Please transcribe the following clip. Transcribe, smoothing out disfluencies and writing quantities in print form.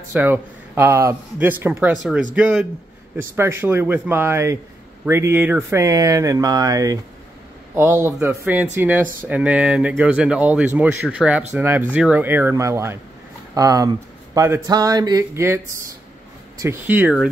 So this compressor is good, especially with my radiator fan and my all of the fanciness, and then it goes into all these moisture traps, and I have zero air in my line. By the time it gets to here,